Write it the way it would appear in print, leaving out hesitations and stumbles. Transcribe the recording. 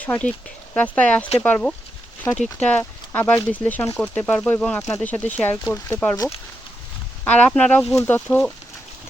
সঠিক রাস্তায় আসতে পারবো, সঠিকটা আবার বিশ্লেষণ করতে পারবো এবং আপনাদের সাথে শেয়ার করতে পারবো। আর আপনারাও ভুল তথ্য।